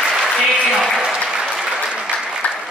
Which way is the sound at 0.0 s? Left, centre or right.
Centre.